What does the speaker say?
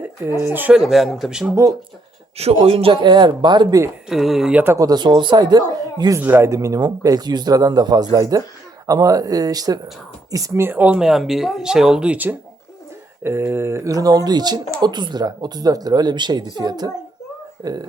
Şöyle beğendim tabii. Şimdi bu şu oyuncak eğer Barbie yatak odası olsaydı 100 liraydı minimum. Belki 100 liradan da fazlaydı. Ama işte ismi olmayan bir şey olduğu için, ürün olduğu için 30 lira, 34 lira öyle bir şeydi fiyatı.